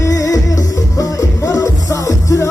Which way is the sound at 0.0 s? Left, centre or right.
Left.